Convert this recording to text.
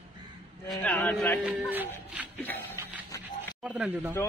ପడుతున్నాను చూడు.